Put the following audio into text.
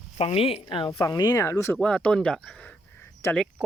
ฝั่งนี้เนี่ยรู้สึกว่าต้นจะเล็กก